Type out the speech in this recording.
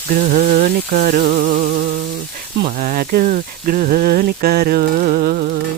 গ্রহণ করো মাগো, গ্রহণ করো।